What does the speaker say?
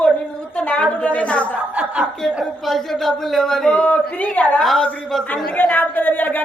నిన్ను చూస్తే నాకు టికెట్ పైసలు డబ్బులు లేవని. ఓ, ఫ్రీ కదా? ఆ, ఫ్రీ బస్సు. అందుకే నాకు తెలియాలి.